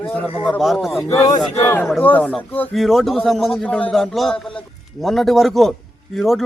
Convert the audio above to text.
ఈ సందర్భంగా భారత కమ్యూనిస్టుగా మేము అడుగుతా ఉన్నాం. ఈ రోడ్డుకు సంబంధించినటువంటి దాంట్లో మొన్నటి వరకు ఈ రోడ్డు.